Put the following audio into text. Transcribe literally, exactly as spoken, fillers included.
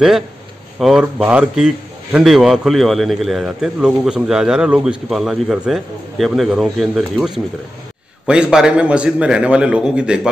हैं और बाहर की ठंडी हवा, खुली हवा लेने के लिए आ जाते हैं। तो लोगों को समझाया जा रहा है, लोग इसकी पालना भी करते हैं कि अपने घरों के अंदर ही वो सीमित रहे। वहीं इस बारे में मस्जिद में रहने वाले लोगों की देखभाल।